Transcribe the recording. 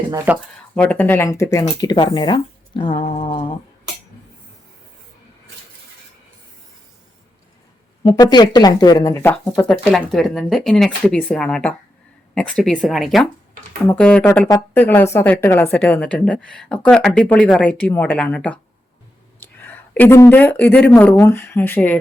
കേട്ടോ. ബോട്ടത്തിന്റെ ലെങ്ത് ഇപ്പോൾ ഞാൻ നോക്കിയിട്ട് പറഞ്ഞുതരാം. 38 ലെങ്ത് വരുന്നുണ്ട് കേട്ടോ. 38 ലെങ്ത് വരുന്നുണ്ട്. ഇനി നെക്സ്റ്റ് പീസ് കാണാം കേട്ടോ. നെക്സ്റ്റ് പീസ് കാണിക്കാം. നമുക്ക് ടോട്ടൽ 10 കളേഴ്സോ അതോ 8 കളേഴ്സൊക്കെ വന്നിട്ടുണ്ട്. ഒക്കെ അടിപൊളി വെറൈറ്റി മോഡലാണ് കേട്ടോ. ഇതൊരു മെറൂൺ ഷെയ്ഡ്.